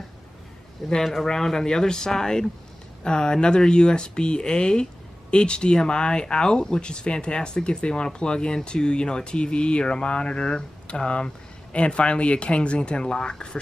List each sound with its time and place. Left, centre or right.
1.0 s speech: centre
1.3 s speech: centre